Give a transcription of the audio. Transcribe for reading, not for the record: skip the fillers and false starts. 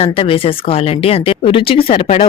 అంతా వేసేసుకోవాలండి. అంతే, రుచికి సరిపడా.